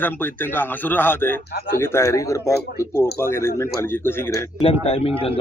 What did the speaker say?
पळयता तांकां हांगासरूच आहा ते सगळी तयारी करपाक, पळोवपाक, एरेंजमेंट फाल्यांची कशी कितें, कितल्यांक टायमींग तांचो.